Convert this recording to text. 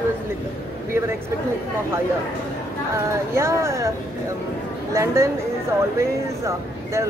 We were expecting it more higher. Yeah, London is always there.